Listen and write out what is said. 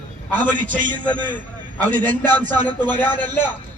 അവർ ചെയ്യുന്നത് അവർ രണ്ടാം സ്ഥാനത്ത് വരാനല്ല.